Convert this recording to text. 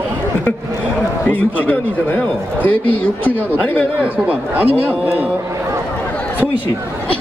이 6주년이잖아요. 데뷔 6주년 어떻게 아니면은 소감? 아니면 소희 씨.